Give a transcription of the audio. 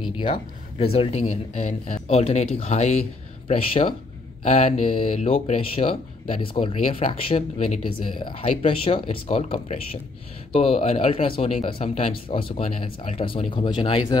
Media, resulting in an alternating high pressure and low pressure, that is called rarefaction. When it is a high pressure, it's called compression. So an ultrasonic, sometimes also known as ultrasonic homogenizer.